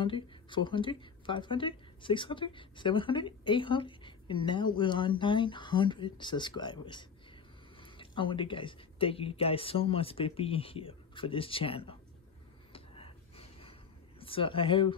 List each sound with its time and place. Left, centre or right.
0.0 s speech: centre
12.7 s a sound: centre
14.2 s speech: centre